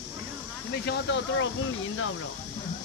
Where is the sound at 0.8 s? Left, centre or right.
Left.